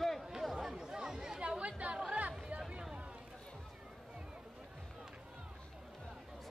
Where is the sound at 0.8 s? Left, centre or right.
Right.